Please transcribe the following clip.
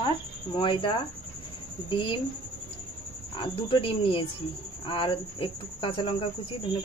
আর ময়দা, ডিম, দুটো ডিম নিয়েছি, আর একটু কাঁচা লঙ্কা কুচি, ধনে।